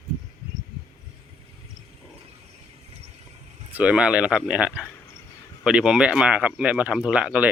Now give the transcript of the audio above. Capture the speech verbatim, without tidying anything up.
สวยมากเลยนะครับเนี่ยฮะ พอดีผมแวะมาครับแวะมาทำธุระก็เลย